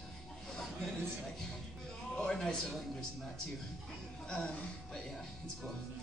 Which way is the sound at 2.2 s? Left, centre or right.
Centre.